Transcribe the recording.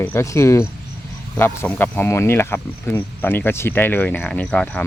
ก็คือ รับผสมกับฮอร์โมนนี่แหละครับเพิ่งตอนนี้ก็ฉีดได้เลยนะฮะอันนี้ก็ทำ